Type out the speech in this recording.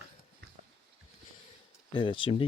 Evet, şimdi.